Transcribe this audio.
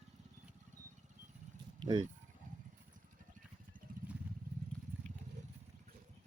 এই।